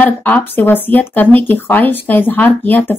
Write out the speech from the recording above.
आपसे वसीयत करने की ख्वाहिश का इजहार किया तो।